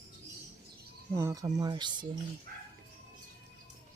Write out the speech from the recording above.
Mga kamars, yan.